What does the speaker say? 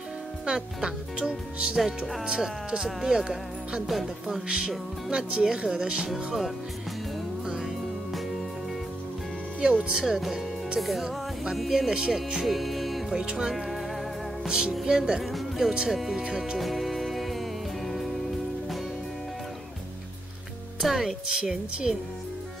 那打珠是在左侧，这是第二个判断的方式。那结合的时候，右侧的这个环边的线去回穿起边的右侧第一颗珠，再前进。